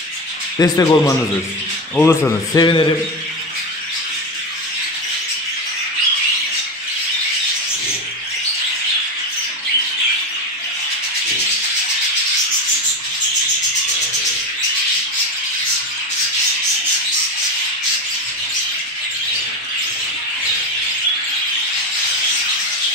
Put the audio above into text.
Destek olursanız sevinirim.